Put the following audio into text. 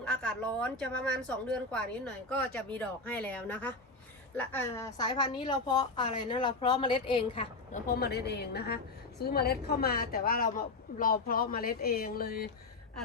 อากาศร้อนจะประมาณ 2 เดือนกว่านี้หน่อยก็จะมีดอกให้แล้วนะคะ และสายพันธุ์นี้เราเพาะอะไรนะเราเพาะเมล็ดเองค่ะ เราเพาะเมล็ดเองนะคะ ซื้อเมล็ดเข้ามาแต่ว่าเราเพาะเมล็ดเองเลย